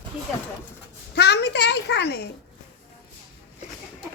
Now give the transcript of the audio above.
ঠিক আছে। ঠাম্মি তো এইখানে।